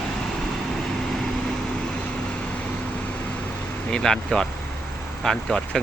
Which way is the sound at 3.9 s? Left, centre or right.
Centre.